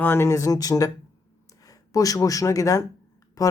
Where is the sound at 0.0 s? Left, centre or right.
Centre.